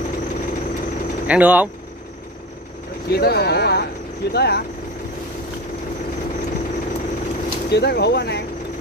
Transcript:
Ăn được không? Chưa tới cầu hũ hả? Chưa tới hả? Chưa tới cầu hũ anh ăn.